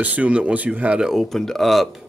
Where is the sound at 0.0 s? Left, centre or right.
Right.